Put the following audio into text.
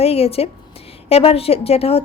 হয়ে গেছে। এবার যেটা।